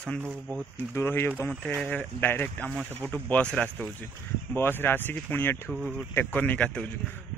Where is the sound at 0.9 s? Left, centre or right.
Left; by 3.6 s centre.